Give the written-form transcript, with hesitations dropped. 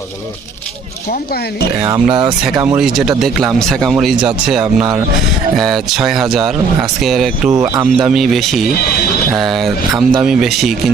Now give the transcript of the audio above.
কম কাহিনী। আমরা সেকামরিচ যেটা দেখলাম, সেকামরিচ যাচ্ছে আপনার 6000। আজকের একটু আমদানি বেশি, আমদানি বেশি।